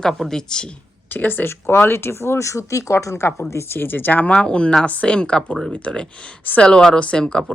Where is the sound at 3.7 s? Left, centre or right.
Left.